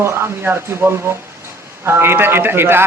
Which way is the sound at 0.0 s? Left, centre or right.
Right.